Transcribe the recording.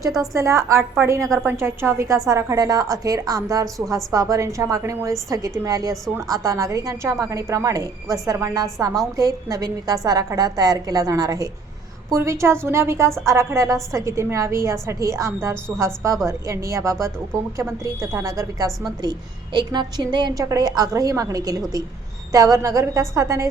चर्चेत असलेल्या आटपाडी नगरपंचायतच्या विकास आराखड्याला अखेर आमदार सुहास बाबर यांच्या मागणीमुळे स्थगिती मिळाली असून आता नागरिकांच्या मागणीप्रमाणे व सर्वांना सामावून घेत नवीन विकास आराखडा तयार केला जाणार आहे. पूर्वीच्या जुन्या विकास आराखड्याला स्थगिती मिळावी यासाठी आमदार सुहास बाबर यांनी याबाबत उपमुख्यमंत्री तथा नगरविकास मंत्री एकनाथ शिंदे यांच्याकडे आग्रही मागणी केली होती. त्यावर नगरविकास खात्याने.